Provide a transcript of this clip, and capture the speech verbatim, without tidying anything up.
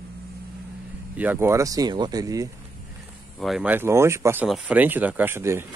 E agora sim, agora ele vai mais longe, passa na frente da caixa de